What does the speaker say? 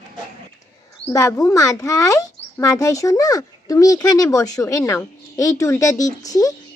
বাবু মাধাই, মাধাই সোনা, তুমি এখানে বসো, এ নাও এই টুলটা দিচ্ছি।